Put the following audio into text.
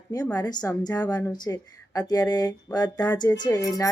મારે સમજાવવાનું છે. અત્યારે બધા જે છે એ.